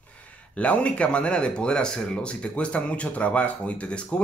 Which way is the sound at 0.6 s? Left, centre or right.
Left.